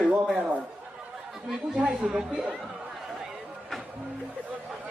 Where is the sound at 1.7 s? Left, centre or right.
Centre.